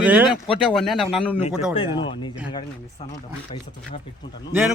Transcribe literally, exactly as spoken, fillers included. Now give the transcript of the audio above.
నేను కొట్టేవాడిని, నన్ను నువ్వు కొట్టేవాడు. నేను చెప్పేది విను. నీ జనగాడికి నేను ఇస్తాను డబ్బులు, పైసా సహా పెట్టుకుంటాను. నేను.